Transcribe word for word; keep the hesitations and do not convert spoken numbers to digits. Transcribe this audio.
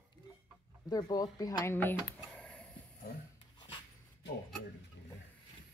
They're both behind me. Huh? Oh, there it is over there.